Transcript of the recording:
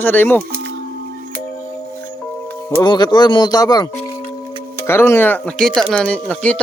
Sa day mo. Wa mo tabang. Karon nga nakita.